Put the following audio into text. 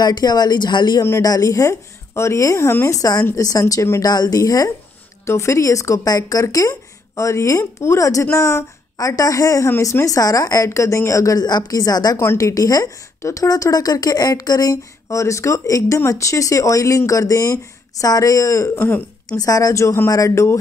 गाठिया वाली झाली हमने डाली है और ये हमें संचे में डाल दी है। तो फिर ये इसको पैक करके और ये पूरा जितना आटा है हम इसमें सारा ऐड कर देंगे। अगर आपकी ज़्यादा क्वांटिटी है तो थोड़ा थोड़ा करके ऐड करें और इसको एकदम अच्छे से ऑयलिंग कर दें। सारा जो हमारा डो।